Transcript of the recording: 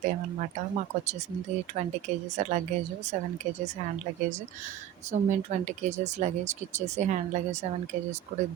అనమాట. మాకు వచ్చేసింది 20 kgs luggage, 7 kgs hand luggage. So మేము 20 కేజెస్ లగేజ్కి ఇచ్చేసి hand luggage 7 kgs కూడా.